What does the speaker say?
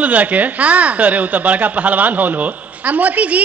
के? हाँ। अरे वो तो बड़का पहलवान होन हो। आ मोती जी।